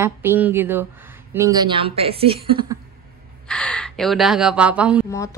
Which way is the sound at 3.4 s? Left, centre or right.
Centre.